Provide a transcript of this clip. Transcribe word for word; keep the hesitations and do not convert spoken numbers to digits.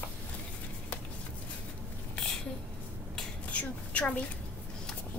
Trumby.